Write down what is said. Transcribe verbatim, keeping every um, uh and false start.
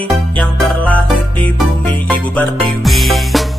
yang terlahir di bumi Ibu Pertiwi.